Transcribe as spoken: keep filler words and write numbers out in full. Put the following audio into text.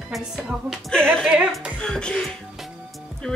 Myself. Bam, bam. Okay.